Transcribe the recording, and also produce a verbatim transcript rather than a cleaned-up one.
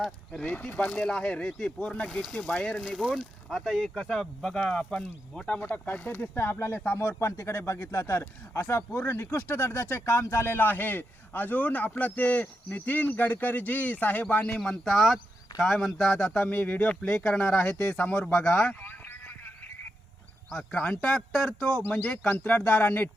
रेती बनलेला आहे, रेती पूर्ण गिट्टी बाहेर निघून आता हे कसं बघा, आपण मोठा मोठा खड्डे दिसतंय आपल्याला समोर, पण तिकडे बघितलं तर असा पूर्ण निकृष्ट दर्जाचे काम झालेलं आहे. अजून आपलं ते नितीन गडकरीजी साहेबांनी म्हणतात, काय म्हणतात, आता मी व्हिडिओ प्ले करणार आहे, ते समोर बघा. हा कॉन्ट्रॅक्टर तो म्हणजे कंत्राटदाराने.